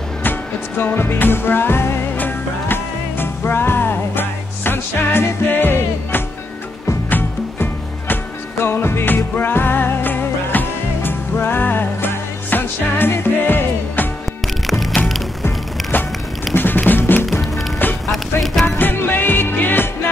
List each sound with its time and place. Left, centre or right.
0.2 s music: left
14.7 s music: centre
15.4 s music: left
17.3 s music: centre
18.8 s music: left